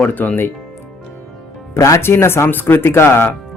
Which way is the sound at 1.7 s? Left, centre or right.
Left.